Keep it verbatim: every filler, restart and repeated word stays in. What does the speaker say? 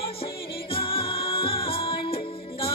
গান।